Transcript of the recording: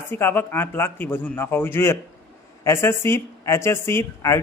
વાર્ષિક આવક 8 લાખથી વધુ ન હોવી જોઈએ. SSC, HSC,